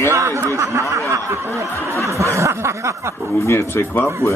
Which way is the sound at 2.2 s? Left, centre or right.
Right.